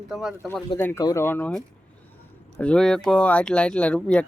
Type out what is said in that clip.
તમારે બધાને ખવડાવવાનો છે. જોઈએ કો આટલા આટલા રૂપિયા.